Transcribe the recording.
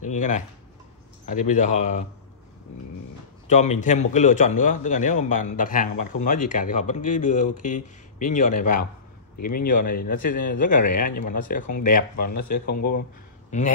Giống như cái này. Thì bây giờ họ cho mình thêm một cái lựa chọn nữa, tức là nếu mà bạn đặt hàng bạn không nói gì cả thì họ vẫn cứ đưa cái miếng nhựa này vào. Thì cái miếng nhựa này nó sẽ rất là rẻ nhưng mà nó sẽ không đẹp và nó sẽ không có.